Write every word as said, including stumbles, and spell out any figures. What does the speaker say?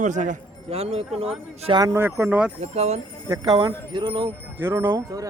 Number सांगा. शहाण्णव एकोणनव्वद. शहाण्णव एकोणनव्वद. एकावन्न. एकावन्न. झिरो नऊ. झिरो नऊ. चौऱ्याण्णव.